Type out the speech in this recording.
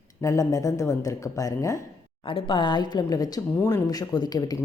நல்லா மிதந்து வந்திருக்கு பாருங்கள். அடுப்பை ஹை ஃப்ளேமில் வச்சு 3 நிமிஷம் கொதிக்க விட்டிங்கன்னா.